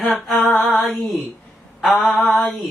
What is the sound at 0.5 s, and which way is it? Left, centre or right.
Mantra, centre.